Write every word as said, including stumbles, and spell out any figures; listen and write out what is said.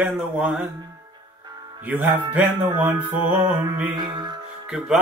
Been the one. You have been the one for me. Goodbye.